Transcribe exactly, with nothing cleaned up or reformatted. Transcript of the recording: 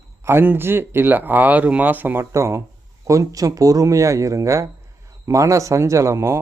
அஞ்சு இல்லை ஆறு மாதம் மட்டும் கொஞ்சம் பொறுமையாக இருங்க. மன சஞ்சலமோ.